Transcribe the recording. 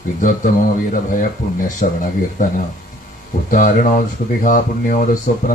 വിദ്വത്തമോ വീരഭയ പുണ്യശ്രവണകീർത്തന ഉത്താരണോ ദുഷ്കൃതിഃ പുണ്യോ ദുസ്വപ്ന.